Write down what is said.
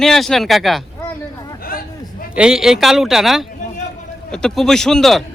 নিয়ে আসলেন কাকা? এই কালুটা না তো খুবই সুন্দর।